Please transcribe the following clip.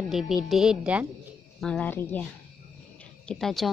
DBD, dan malaria. Kita